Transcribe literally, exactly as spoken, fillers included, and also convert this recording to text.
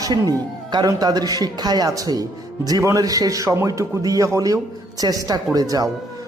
আসেননি, কারণ তাদের শিক্ষায় আছে জীবনের শেষ সময়টুকু দিয়ে হলেও চেষ্টা করে যাও।